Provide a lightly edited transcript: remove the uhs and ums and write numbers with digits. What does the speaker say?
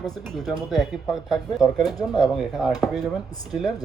Capacity, দুইটার মধ্যে একই থাকবে তরকারির জন্য। এবং এখানে আরেকটি পেয়ে যাবেন স্টিলের।